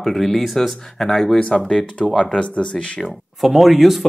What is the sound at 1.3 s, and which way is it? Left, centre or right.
Speech, left.